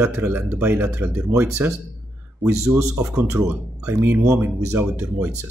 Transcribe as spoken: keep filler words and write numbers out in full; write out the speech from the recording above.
Lateral and bilateral dermoid cyst with those of control, I mean women without dermoid cyst.